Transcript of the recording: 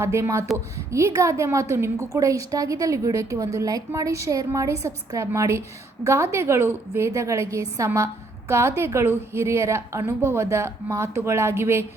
ಗಾದೆ ಮಾತು. ಈ ಗಾದೆ ಮಾತು ನಿಮಗೂ ಕೂಡ ಇಷ್ಟ ಆಗಿದ್ದಲ್ಲಿ ವಿಡಿಯೋಕ್ಕೆ ಒಂದು ಲೈಕ್ ಮಾಡಿ, ಶೇರ್ ಮಾಡಿ, ಸಬ್ಸ್ಕ್ರೈಬ್ ಮಾಡಿ. ಗಾದೆಗಳು ವೇದಗಳಿಗೆ ಸಮ. ಗಾದೆಗಳು ಹಿರಿಯರ ಅನುಭವದ ಮಾತುಗಳಾಗಿವೆ.